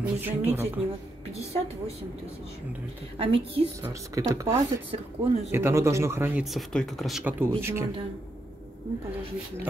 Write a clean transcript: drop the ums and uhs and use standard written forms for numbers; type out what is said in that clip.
Не заметить дорого. Не 58 тысяч. Да, это аметист, царское. Топазы, циркон, изумруды. Это оно должно храниться в той как раз шкатулочке. Видимо, да. Мы положим сюда.